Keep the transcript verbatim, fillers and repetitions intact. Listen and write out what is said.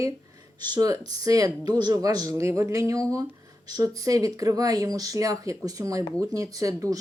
Що це дуже важливо для нього, що це відкриває йому шлях якось у майбутнє, це дуже.